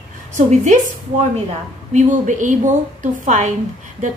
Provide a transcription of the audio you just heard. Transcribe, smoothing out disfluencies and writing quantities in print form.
So with this formula, we will be able to find the